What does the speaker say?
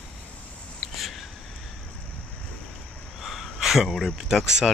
俺、ブタクサ。